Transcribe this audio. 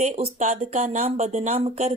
उस्ताद का नाम बदनाम कर।